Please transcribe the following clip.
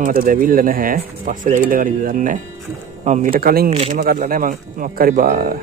අත දැවිල්ල නැහැ. පස්සේ දැවිල්ල ගනිද දන්නේ නැහැ. මම මීට කලින් මෙහෙම කඩලා නැහැ. මං මොකක් හරි.